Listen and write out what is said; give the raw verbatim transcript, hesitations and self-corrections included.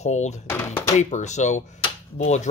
Hold the paper. So we'll address.